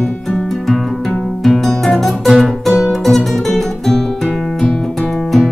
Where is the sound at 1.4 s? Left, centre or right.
Centre.